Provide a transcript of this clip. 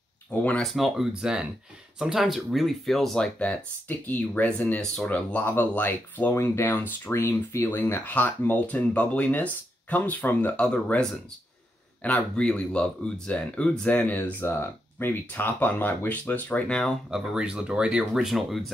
Well, when I smell Oud Zen, sometimes it really feels like that sticky, resinous, sort of lava-like, flowing downstream feeling, that hot, molten bubbliness comes from the other resins. And I really love Oud Zen. Oud Zen is maybe top on my wish list right now of Areej Le Doré, the original Oud.